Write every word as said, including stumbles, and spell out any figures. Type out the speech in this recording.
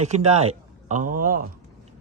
ขึ้นได้ อ๋อ